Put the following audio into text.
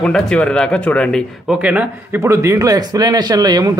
చివరి దాకా చూడండి, ఓకేనా? ఇప్పుడు దీంట్లో ఎక్స్ప్లెనేషన్లో ఏముంటుంది?